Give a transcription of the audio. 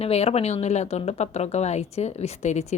വേറെ പണിയൊന്നും ഇല്ലാത്തതുകൊണ്ട് പത്രമൊക്കെ വായിച്ച് വിസ്തരിച്ച്.